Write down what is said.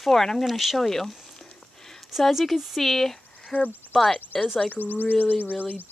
And I'm going to show you. So as you can see, her butt is like really, really